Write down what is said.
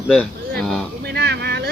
เด้อ กูไม่น่ามาเลย